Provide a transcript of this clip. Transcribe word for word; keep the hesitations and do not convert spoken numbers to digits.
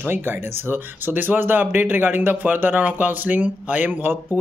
My guidance. So, so this was the update regarding the further round of counseling. I am hopeful.